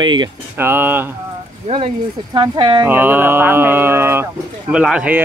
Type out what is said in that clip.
嘅啊。如果你要食餐廳又要涼冷氣咧，就唔適合。咪冷氣。